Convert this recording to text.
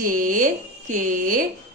J, K,